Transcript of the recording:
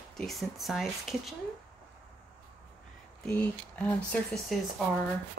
Decent sized kitchen. The surfaces are